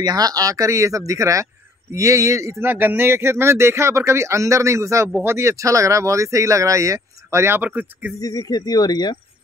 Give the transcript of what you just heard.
यहाँ आकर ही ये सब दिख रहा है। ये इतना गन्ने के खेत मैंने देखा है पर कभी अंदर नहीं घुसा। बहुत ही अच्छा लग रहा है, बहुत ही सही लग रहा है ये। और यहाँ पर कुछ किसी चीज़ की खेती हो रही है।